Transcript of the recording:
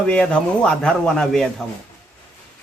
వేదము అధర్వణ వేదము.